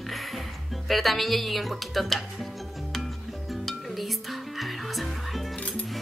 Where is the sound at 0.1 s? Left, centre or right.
Centre.